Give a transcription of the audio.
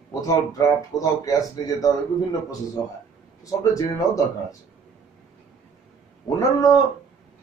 কোথাও ড্রাফট, কোথাও ক্যাশ নিয়ে যেতে হবে, বিভিন্ন প্রসেসও হয়। সবটা জেনে নেওয়ার দরকার আছে। অন্যান্য।